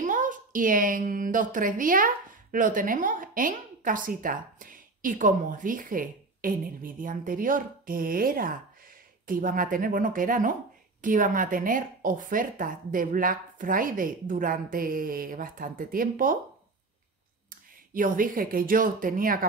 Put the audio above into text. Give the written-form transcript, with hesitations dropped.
Y en 2 o 3 días lo tenemos en casita. Y como os dije en el vídeo anterior, que era que iban a tener, bueno, que era no, que iban a tener ofertas de Black Friday durante bastante tiempo, y os dije que yo tenía que